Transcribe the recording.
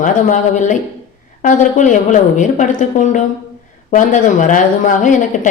மாதமாகவில்லை. அதற்குள் எவ்வளவு பேர் படுத்துக்கொண்டோம். வந்ததும் வராததுமாக எனக்கு.